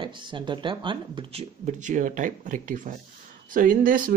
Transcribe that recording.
Center tap and bridge type rectifier. So in this